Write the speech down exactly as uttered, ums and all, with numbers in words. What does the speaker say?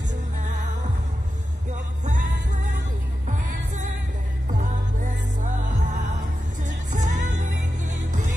Now your prayers will be answered. Let God whisper how to tell me.